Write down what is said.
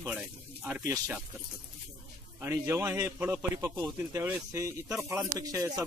फळ आहे RPS 76. आणि जेव्हा हे फळं परिपक्व होतील त्यावेळेस हे इतर फळांपेक्षा याचा